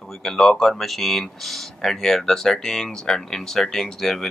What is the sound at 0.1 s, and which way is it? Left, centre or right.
Speech, centre.